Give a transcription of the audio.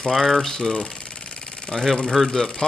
Fire, so I haven't heard that pop.